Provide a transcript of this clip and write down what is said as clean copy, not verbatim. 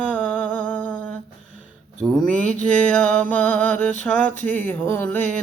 তুমি যে আমার সাথী হলে।